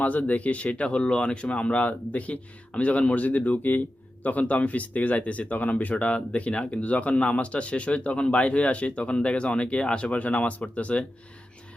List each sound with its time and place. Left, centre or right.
0.0 s speech: left